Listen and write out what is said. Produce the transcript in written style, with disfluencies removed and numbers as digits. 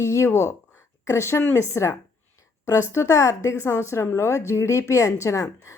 CEO Krishan Mishra. ప్రస్తుత ఆర్థిక సంవత్సరంలో జీడిపి అంచనా.